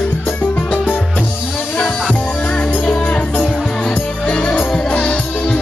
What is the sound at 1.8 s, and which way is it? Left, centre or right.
Music, left.